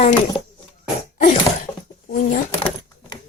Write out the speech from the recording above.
아이고, 뭐냐?